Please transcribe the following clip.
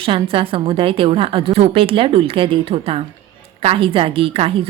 वृक्षांचा समुदाय तेवढा अजून झोपेतल्या डुलक्या देत होता. काही जागी काही.